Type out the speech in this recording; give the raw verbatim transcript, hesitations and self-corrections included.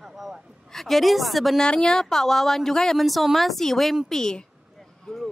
Jadi sebenarnya Pak Wawan juga yang mensomasi Wempi.